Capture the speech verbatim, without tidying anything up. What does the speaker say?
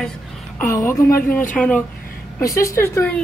Uh, welcome back to my channel. My sister's doing.